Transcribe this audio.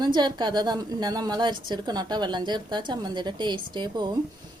ഒന്നും ചേർക്കാതെ തന്നെ നമ്മൾ അരച്ചെടുക്കണം കേട്ടോ. വെള്ളം ചേർത്താൽ ചമ്മന്തിയുടെ ടേസ്റ്റേ പോവും.